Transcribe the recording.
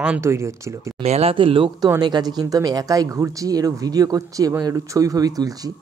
পান তৈরি হচ্ছিল। মেলাতে লোক তো অনেক আছে, কিন্তু আমি একাই ঘুরছি, একটু ভিডিও করছি এবং একটু ছবি ফবি তুলছি।